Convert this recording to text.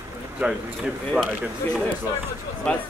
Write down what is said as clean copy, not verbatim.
James, you keep it flat against the wall as well.